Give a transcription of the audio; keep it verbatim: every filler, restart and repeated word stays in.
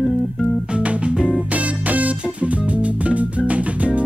(no speech)